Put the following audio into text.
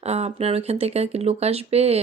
আপনার ওইখান থেকে আর কি লোক আসবে।